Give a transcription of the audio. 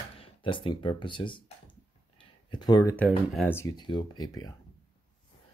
testing purposes. It will return as YouTube API.